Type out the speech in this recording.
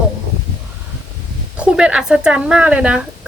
ครูเบนอัศจรรย์มากเลยนะ